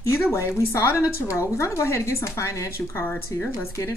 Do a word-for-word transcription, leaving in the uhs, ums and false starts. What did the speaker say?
Either way, we saw it in the tarot. We're gonna go ahead and get some financial cards here. Let's get it.